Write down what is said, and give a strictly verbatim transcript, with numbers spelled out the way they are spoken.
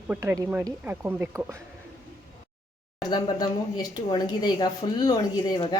ಬಿಟ್ಟು ರೆಡಿ ಮಾಡಿ ಹಾಕೊಬೇಕು. ಅರ್ಧಂಬರ್ಧಮು ಎಷ್ಟು ಒಣಗಿದೆ ಈಗ, ಫುಲ್ ಒಣಗಿದೆ ಇವಾಗ.